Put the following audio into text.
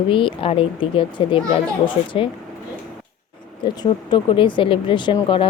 আর একদিকে হচ্ছে দেবরাজ বসেছে। তো ছোট্ট করে সেলিব্রেশন করা।